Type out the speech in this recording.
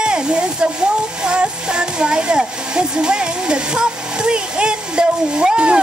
He is a world-class stunt rider. He's ranked the top 3 in the world.